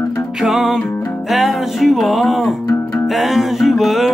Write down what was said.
Come as you are, as you were.